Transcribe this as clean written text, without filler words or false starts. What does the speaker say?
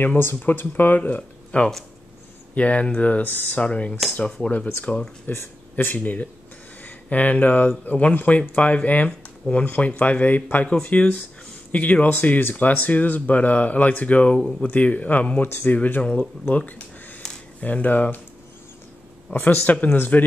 Most important part, oh yeah, and the soldering stuff, whatever it's called, if you need it. And a 1.5 amp, 1.5A picofuse. You could also use a glass fuse, but I like to go with the more to the original look. And our first step in this video.